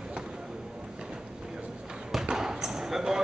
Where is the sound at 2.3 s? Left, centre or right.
Centre.